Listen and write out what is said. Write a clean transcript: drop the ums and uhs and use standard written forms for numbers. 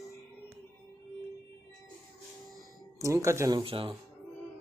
ఇంకొంచెం నిమిషం.